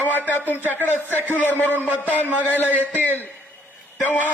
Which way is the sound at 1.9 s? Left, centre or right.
Right.